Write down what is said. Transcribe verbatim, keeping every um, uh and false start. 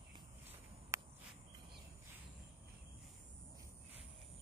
(no speech)